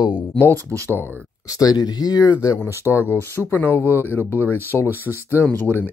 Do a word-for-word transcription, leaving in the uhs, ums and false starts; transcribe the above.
Multiple stars. Stated here that when a star goes supernova, it obliterates solar systems with an